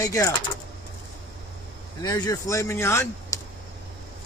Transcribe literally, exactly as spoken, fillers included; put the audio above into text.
There you go. And there's your filet mignon.